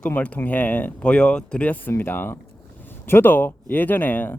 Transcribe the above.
꿈을 통해 보여드렸습니다. 저도 예전에.